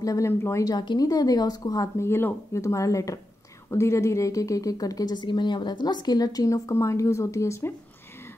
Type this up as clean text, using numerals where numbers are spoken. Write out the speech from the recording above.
Level employ जाके नहीं दे देगा उसको हाथ में, ये लो ये तुम्हारा लेटर। और धीरे धीरे एक एक एक एक करके, जैसे कि मैंने यहाँ बताया था ना, scalar chain of command use होती है इसमें।